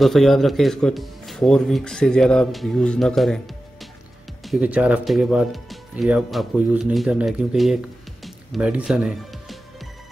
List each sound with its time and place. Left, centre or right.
0.0 s speech: centre
4.5 s speech: centre